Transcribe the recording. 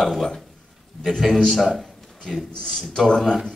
Agua, defensa que se torna.